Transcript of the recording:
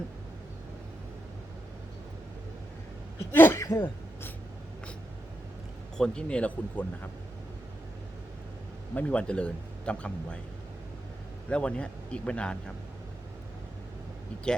คนที่เนรคุณคนนะครับ ไม่มีวันเจริญจำคำผมไว้ แล้ววันนี้อีกไม่นานครับ อีแจ๊ะ